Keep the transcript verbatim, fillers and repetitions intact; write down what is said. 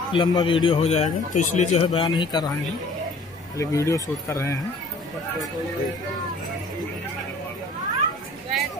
लंबा वीडियो हो जाएगा, तो इसलिए जो है बयान नहीं कर रहे हैं, खाली वीडियो शूट कर रहे हैं।